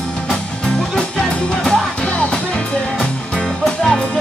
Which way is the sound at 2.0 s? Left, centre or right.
Left.